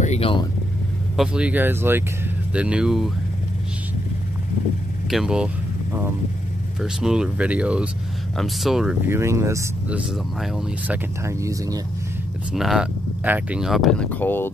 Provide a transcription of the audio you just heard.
Where are you going? Hopefully you guys like the new gimbal for smoother videos. I'm still reviewing this. This is my only second time using it. It's not acting up in the cold.